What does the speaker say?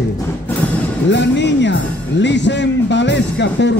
La niña Licen Valesca, por